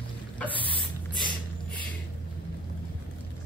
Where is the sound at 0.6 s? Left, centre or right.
Centre.